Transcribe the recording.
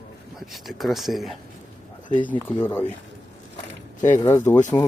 Бачите, красиві. Різні кольорові. Це якраз до 8.